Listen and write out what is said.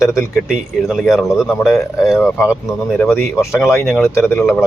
ഇത്തരത്തിൽ കെട്ടി എഴുന്നള്ളിക്കാറുള്ളത്. നമ്മുടെ ഭാഗത്തു നിന്ന് നിരവധി വർഷങ്ങളായി ഞങ്ങൾ ഇത്തരത്തിലുള്ള.